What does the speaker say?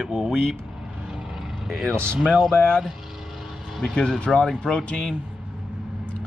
It will weep. It'll smell bad because it's rotting protein.